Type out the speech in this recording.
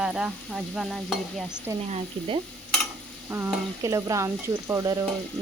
ಖಾರ, ಅಜ್ವಾನ, ಜೀರಿಗೆ ಅಷ್ಟೇ ಹಾಕಿದ್ದೆ. ಕೆಲವೊಬ್ಬರು ಆಮ್ಚೂರು ಪೌಡರು.